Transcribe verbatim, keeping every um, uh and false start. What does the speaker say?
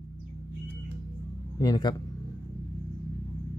นี่นะครับ